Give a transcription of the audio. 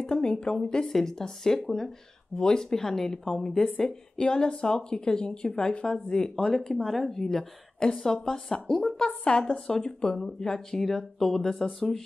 Também para umedecer, ele tá seco, né? Vou espirrar nele para umedecer e olha só o que que a gente vai fazer. Olha que maravilha! É só passar uma passada só de pano, já tira toda essa sujeira.